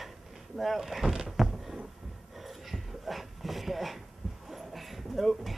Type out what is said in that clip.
No. Nope.